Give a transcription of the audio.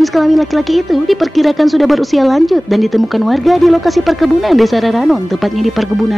Jenis kelamin laki-laki itu diperkirakan sudah berusia lanjut dan ditemukan warga di lokasi perkebunan Desa Raranon, tepatnya di perkebunan